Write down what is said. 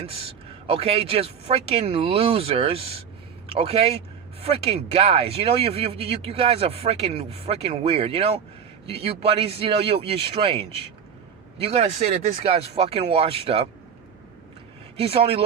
Okay, just freaking losers. Okay? Freaking guys. You know, you guys are freaking weird. You know? You buddies, you know, you're strange. You're going to say that this guy's fucking washed up. He's only